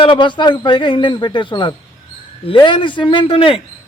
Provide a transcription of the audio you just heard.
బస్తాలకు పైగా ఇండియన్ పెట్టేస్తున్నారు. లేని సిమెంట్ని.